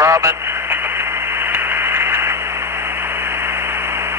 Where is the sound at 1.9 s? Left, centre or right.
Right.